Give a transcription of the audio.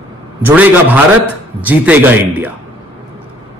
जुड़ेगा भारत, जीतेगा इंडिया।